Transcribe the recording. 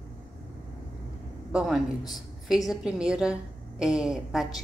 Bom, amigos, fiz a primeira batida.